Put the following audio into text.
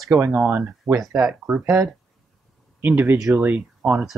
Going on with that grouphead individually on its